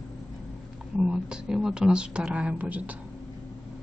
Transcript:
Вот. И вот у нас вторая будет.